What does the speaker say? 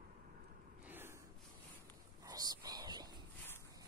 Raspberry.